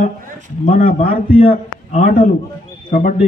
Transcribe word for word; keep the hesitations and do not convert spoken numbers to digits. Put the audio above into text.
మన భారతీయ ఆటలు కబడ్డీ.